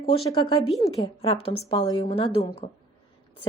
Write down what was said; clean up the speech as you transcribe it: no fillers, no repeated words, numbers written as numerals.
Кошика кабінки, раптом спало йому на думку. Це